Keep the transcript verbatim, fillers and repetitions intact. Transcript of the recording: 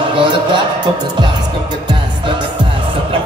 Gorda, ¿dónde estás? ¿Con qué estás? ¿Dónde estás? Otra.